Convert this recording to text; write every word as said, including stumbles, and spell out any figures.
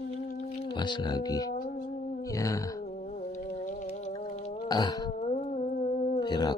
Pas lagi. Ya. Ah. Perak.